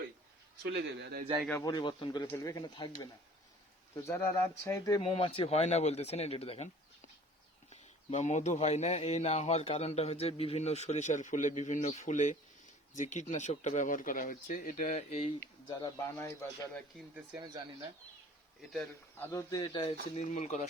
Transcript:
চলে যাবে আর এই জায়গা পরিবর্তন করে ফেলবে, এখানে থাকবে না। তো যারা রাজশাহীতে মৌমাছি হয় না বলতেছেন, এটা দেখেন, বা মধু হয় না, এই না হওয়ার কারণটা হচ্ছে বিভিন্ন সরিষার ফুলে, বিভিন্ন ফুলে যে কীটনাশকটা ব্যবহার করা হচ্ছে, এটা এই যারা বানায় বা যারা কিনতেছে আমি জানি না, এটার আদতে এটা হচ্ছে নির্মূল করা।